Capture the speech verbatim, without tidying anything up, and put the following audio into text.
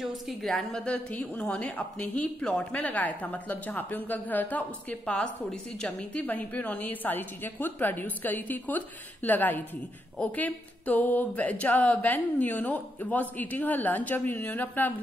जो उसकी grand mother थी उन्होंने अपने ही प्लॉट में लगाया था, मतलब जहां पे उनका घर था उसके पास थोड़ी सी जमीन थी, वहीं पे उन्होंने ये सारी चीजें खुद प्रोड्यूस करी थी, खुद लगाई थी। ओके, तो when Nuno was eating her lunch, जब न्यूनो अपना।